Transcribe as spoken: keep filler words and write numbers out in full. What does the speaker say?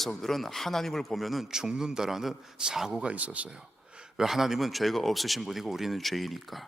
백성들은 하나님을 보면은 죽는다라는 사고가 있었어요. 왜? 하나님은 죄가 없으신 분이고 우리는 죄이니까.